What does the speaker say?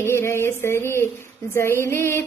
हेर यसरी जहिले।